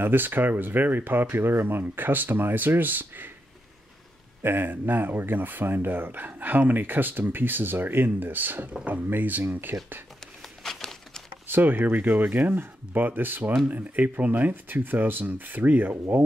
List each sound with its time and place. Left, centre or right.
0.0 s speech: right
4.4 s speech: right
10.6 s a sound: centre
11.4 s speech: right